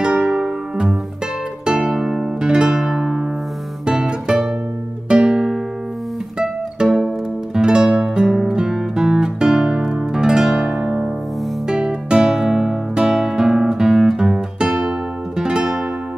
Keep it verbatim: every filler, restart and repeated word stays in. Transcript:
(no speech)